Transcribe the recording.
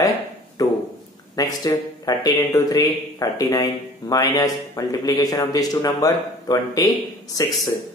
2. Next 13 into 3 39 minus multiplication of these two number 26.